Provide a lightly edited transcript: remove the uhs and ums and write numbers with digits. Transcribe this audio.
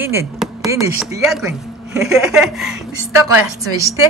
Энэ шүү дээ. Яг байна. Ёстой гоё болчихсон байж тээ.